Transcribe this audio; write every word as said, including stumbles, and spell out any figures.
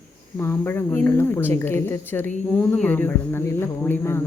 മാമ്പഴം കൊണ്ടുള്ള പുളിങ്കറി. ചെറിയ മൂന്ന് മാമ്പഴം, നല്ല പുളിമാങ്ങ.